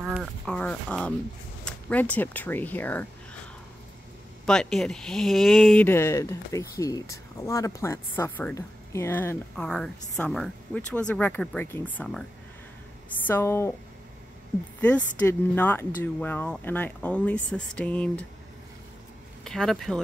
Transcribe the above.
Our Redtip tree here, but it hated the heat. A lot of plants suffered in our summer, which was a record-breaking summer. So this did not do well, and I only sustained caterpillar.